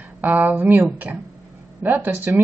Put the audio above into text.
В Милке. Да, то есть у